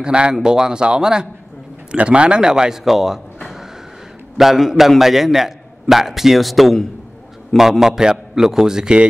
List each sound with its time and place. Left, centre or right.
0.0 s a man's voice: centre
4.4 s a man's voice: centre